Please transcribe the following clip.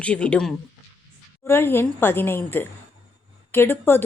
விடும். குறள் எண் 15. கெடுப்பதும்.